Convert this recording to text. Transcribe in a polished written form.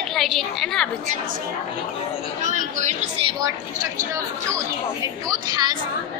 Hygiene and habits. Now I am going to say about structure of tooth. A tooth has